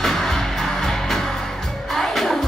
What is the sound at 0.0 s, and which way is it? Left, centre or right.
Music, centre.